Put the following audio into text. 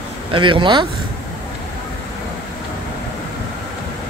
En weer omlaag.